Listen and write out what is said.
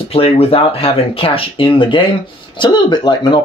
To play without having cash in the game. It's a little bit like Monopoly.